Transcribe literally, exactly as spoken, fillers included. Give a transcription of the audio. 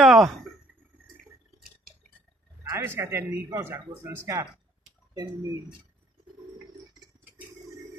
No. Ah, visto che tieni cosa, questa scarpa? Tieni.